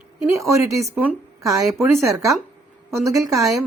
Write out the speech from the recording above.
ഇനി 1 ടീസ്പൂൺ കായപ്പൊടി ചേർക്കാം. ഒന്നുകിൽ കായം